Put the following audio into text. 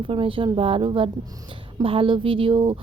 Information বা আরও ভালো ভিডিও।